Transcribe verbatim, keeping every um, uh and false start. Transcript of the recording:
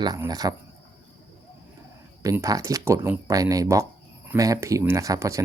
หลังนะครับ เป็นพระที่กดลงไปในบล็อกแม่พิมพ์นะครับ เพราะฉะ